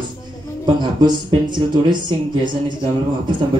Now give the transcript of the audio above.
Penghapus pensil tulis sing biasanya didamel penghapus tambah.